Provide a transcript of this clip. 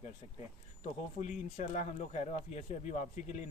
कर सकते हैं। तो होपफुली इंशाल्लाह हम लोग खैर आफियत से अभी वापसी के लिए।